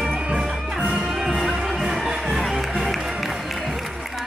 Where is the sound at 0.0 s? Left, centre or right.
Centre.